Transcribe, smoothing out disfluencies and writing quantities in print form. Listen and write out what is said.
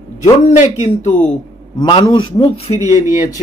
জন্যে কিন্তু মানুষ মুখ ফিরিয়ে নিয়েছে।